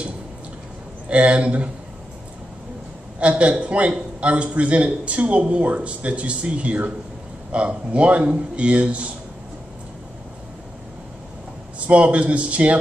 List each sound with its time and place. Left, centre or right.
1.0 s a man's voice: right
3.2 s a man's voice: right
11.9 s a man's voice: right